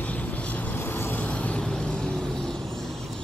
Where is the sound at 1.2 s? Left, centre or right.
Left.